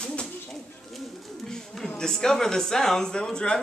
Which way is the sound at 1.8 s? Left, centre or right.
Centre.